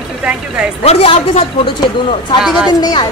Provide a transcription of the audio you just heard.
Thank you guys. और जी आपके साथ फोटो चाहिए दोनों, शादी के दिन नहीं आए।